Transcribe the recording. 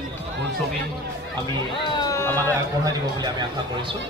বোলছবি আমি আমালৈ আগবঢ়াই দিব বুলি আমি আশা কৰিছোঁ।